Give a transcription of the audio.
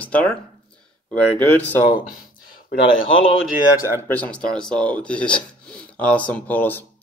Star. Very good. So we got a Holo GX and Prism Star. So this is awesome pulls.